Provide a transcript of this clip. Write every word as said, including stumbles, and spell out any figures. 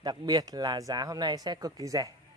Đặc biệt là giá hôm nay sẽ cực kỳ rẻ.